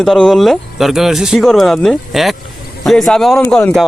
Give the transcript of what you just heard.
তর্ক করলে? দরকার কি করবেন আপনি? এক। কে আপনি অরণ করেন?